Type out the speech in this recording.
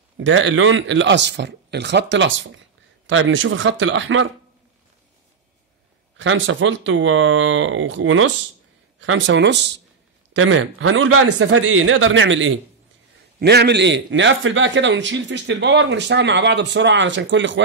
ده اللون الأصفر، الخط الأصفر. طيب نشوف الخط الأحمر، 5 فولت ونص، 5.5. تمام. هنقول بقى نستفاد إيه، نقدر نعمل إيه؟ نعمل إيه؟ نقفل بقى كده ونشيل فيشة ال power ونشتغل مع بعض بسرعة علشان كل اخواتي.